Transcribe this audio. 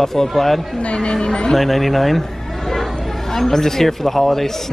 Buffalo plaid. $9.99. $9.99. I'm just here for the holiday.